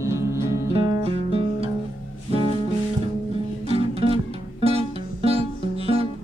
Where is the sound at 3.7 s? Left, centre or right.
Right.